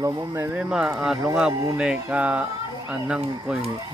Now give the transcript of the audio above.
Lawmum em em a, a hlonga bu nek a, an hang koi hi.